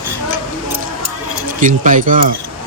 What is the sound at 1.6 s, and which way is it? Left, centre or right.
Speech, right.